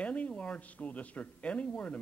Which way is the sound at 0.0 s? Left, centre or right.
Left.